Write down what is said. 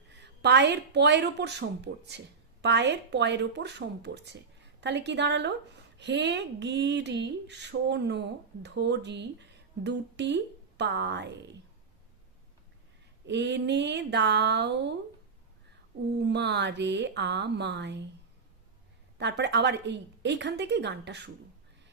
পায়ের পয়ের ওপর সোম পড়ছে, পায়ের পয়ের ওপর সোম পড়ছে। তাহলে কি দাঁড়ালো? হে গিরি শোনো ধরি দুটি পায়, এনে দাও উমারে আমায়। তারপরে আবার এইখান থেকেই গানটা শুরু।